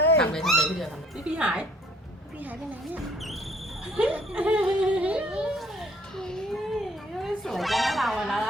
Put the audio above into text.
ทำเลยทำเลยพี่เดียวทำเลยพี่หาย พี่หายไปไหนเนี่ย สวยจังนะเราอะนะ